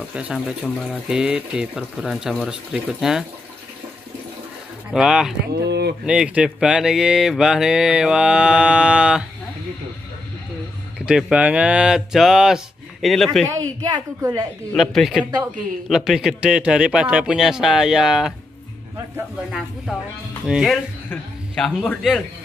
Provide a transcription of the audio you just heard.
Oke, sampai jumpa lagi di perburuan jamur berikutnya. Wah, nih gede banget nih, Mbah nih. Wah. Gede banget, jos. Ini lebih Ada iki aku golek iki. Lebih gede, Etuk iki. Lebih gede daripada punya saya. Mledok nggon aku to. Nih. Jil. Jamur, Jil.